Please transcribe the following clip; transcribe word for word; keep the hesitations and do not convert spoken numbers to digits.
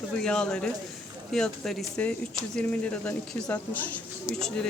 Sıvı yağları fiyatları ise üç yüz yirmi liradan iki yüz altmış üç liraya.